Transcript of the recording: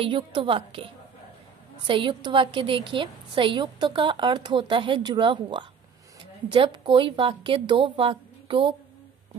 संयुक्त वाक्य। संयुक्त वाक्य देखिए, संयुक्त का अर्थ होता है जुड़ा हुआ। जब कोई वाक्य दो वाक्यों